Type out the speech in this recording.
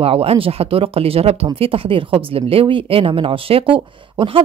وأنجح الطرق اللي جربتهم في تحضير خبز الملاوي، أنا من عشاقه. ونحضر.